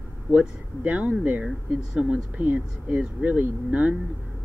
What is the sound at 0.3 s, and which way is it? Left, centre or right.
Speech, right.